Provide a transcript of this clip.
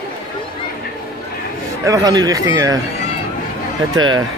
En we gaan nu richting het